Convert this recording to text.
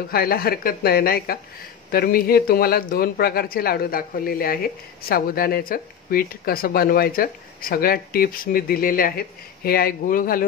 खायला हरकत नाही, नाही का? तर मी हे तुम्हाला दोन प्रकारचे लाडू दाखवलेले आहे. साबुदाण्याचं पीठ कसं बनवायचं सगळ्या टिप्स मी दिलेल्या आहेत. हे आहे गूळ घालून.